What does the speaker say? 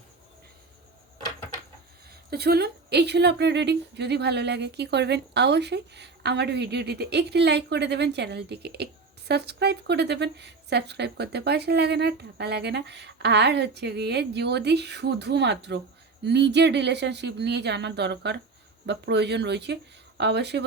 তো চলুন, এই ছিল আপনার রিডিং। যদি ভালো লাগে কি করবেন? অবশ্যই আমার ভিডিওটিতে একটি লাইক করে দেবেন, চ্যানেলটিকে সাবস্ক্রাইব করে দেবেন। সাবস্ক্রাইব করতে পয়সা লাগে না, টাকা লাগে না। আর হচ্ছে গিয়ে যদি শুধুমাত্র নিজের রিলেশনশিপ নিয়ে জানা দরকার বা প্রয়োজন রয়েছে, অবশ্যই।